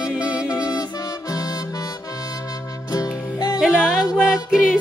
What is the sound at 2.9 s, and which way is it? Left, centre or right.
Music, left.